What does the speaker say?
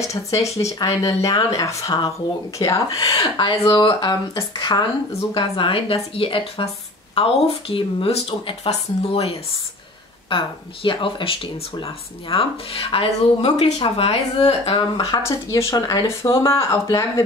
Tatsächlich eine Lernerfahrung, ja. Also es kann sogar sein, dass ihr etwas aufgeben müsst, um etwas Neues hier auferstehen zu lassen, ja. Also möglicherweise hattet ihr schon eine Firma, auch bleiben wir